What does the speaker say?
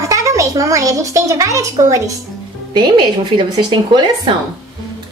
Confortável mesmo, mamãe. A gente tem de várias cores. Tem mesmo, filha. Vocês têm coleção.